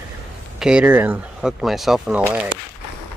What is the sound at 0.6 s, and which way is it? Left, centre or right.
Speech, centre.